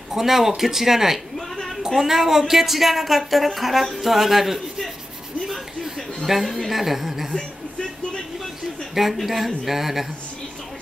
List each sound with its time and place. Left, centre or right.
0.1 s a man's voice: centre
6.2 s speech: centre
9.1 s a man's voice: centre